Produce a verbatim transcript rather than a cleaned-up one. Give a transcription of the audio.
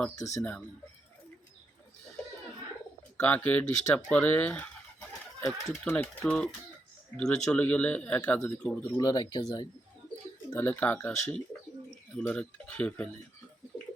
পারতেছি না আমি। কাকে ডিস্টার্ব করে, একটু তো না একটু দূরে চলে গেলে একা যদি কবুতরগুলো রাখা যায় তাহলে কাক আসে, এগুলো খেয়ে ফেলে।